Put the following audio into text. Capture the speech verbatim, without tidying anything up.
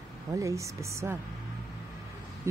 Olha isso, pessoal.